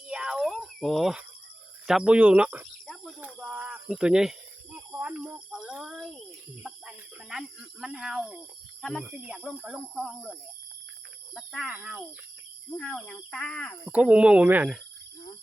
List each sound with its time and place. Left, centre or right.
0.1 s a sound: centre
0.8 s speech: centre
2.0 s speech: right
3.3 s a sound: centre
3.7 s speech: centre
5.5 s cricket: centre
8.8 s speech: centre
9.1 s speech: centre
9.9 s speech: centre
11.3 s speech: centre
12.7 s speech: centre
13.9 s speech: right
14.4 s speech: right